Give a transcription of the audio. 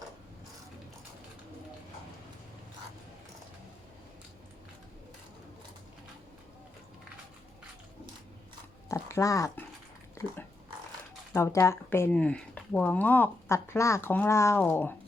ตัดราก เราจะเป็นถั่วงอกตัดรากของเรา